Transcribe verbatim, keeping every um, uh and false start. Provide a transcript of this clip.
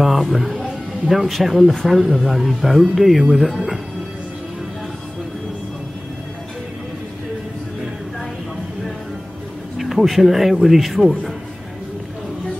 Compartment. You don't sit on the front of the bloody boat, do you, with it? He's pushing it out with his foot.